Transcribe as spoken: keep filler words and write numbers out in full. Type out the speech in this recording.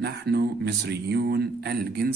نحن مصريون الجنس.